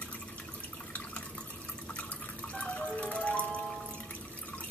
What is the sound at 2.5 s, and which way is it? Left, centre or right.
Music, left.